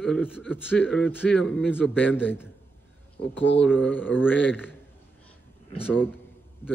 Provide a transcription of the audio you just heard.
Ritzia means a band-aid. We'll call it a rag. So.